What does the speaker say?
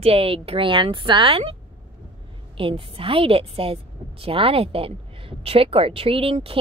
Day, grandson. Inside it says, Jonathan, trick-or-treating.